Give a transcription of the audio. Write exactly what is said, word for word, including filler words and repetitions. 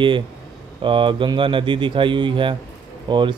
ये गंगा नदी दिखाई हुई है और।